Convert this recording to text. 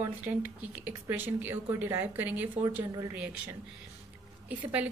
Constant की expression को derive करेंगे for general reaction. इससे पहले।